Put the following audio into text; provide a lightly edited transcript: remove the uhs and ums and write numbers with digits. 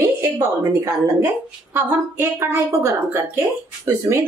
एक बाउल में निकाल लेंगे। अब हम एक कढ़ाई को गरम करके इसमें।